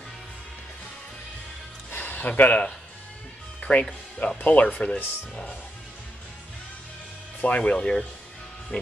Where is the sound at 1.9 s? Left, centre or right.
Left.